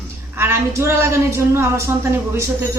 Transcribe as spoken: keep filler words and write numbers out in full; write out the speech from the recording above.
আর আমি জোড়া লাগানোর জন্য আমার সন্তানের ভবিষ্যতের।